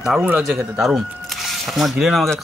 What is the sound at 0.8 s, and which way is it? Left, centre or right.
Speech, centre.